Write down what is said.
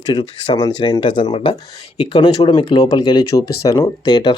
రూపీస్కి సంబంధించిన ఎంట్రన్స్ అనమాట. ఇక్కడ నుంచి కూడా మీకు లోపలికి వెళ్ళి చూపిస్తాను థియేటర్.